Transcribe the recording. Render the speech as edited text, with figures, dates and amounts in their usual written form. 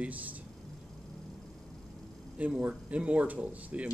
Immortals, the